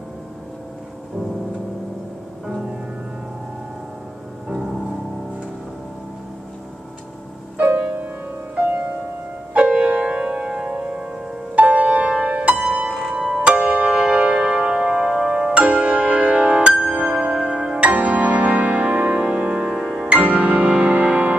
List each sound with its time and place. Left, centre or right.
7.5 s music: right
9.5 s music: right
20.1 s music: right